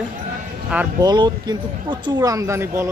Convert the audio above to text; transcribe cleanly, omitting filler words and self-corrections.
আর বলদ কিন্তু প্রচুর আমদানি বলদ।